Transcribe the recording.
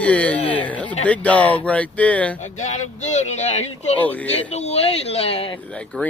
Yeah. That's a big dog right there. I got him good, Larry. He thought he was getting away, Larry. That green.